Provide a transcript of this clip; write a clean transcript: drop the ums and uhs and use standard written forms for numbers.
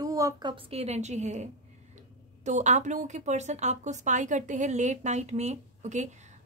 Two of cups की energy है। तो आप लोगों के पर्सन आपको स्पाई करते हैं लेट नाइट में, ओके।